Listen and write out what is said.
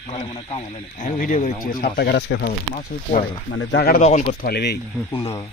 আমি ভিডিও করছি, সাপটা গাড়াস করে খাবো। মাছ ওই পরে মানে জায়গাটা দখল করতে পারলে এই। কোনটা?